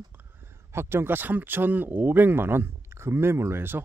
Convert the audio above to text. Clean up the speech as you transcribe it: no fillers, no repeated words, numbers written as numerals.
확정가 3,500만원 급매물로 해서.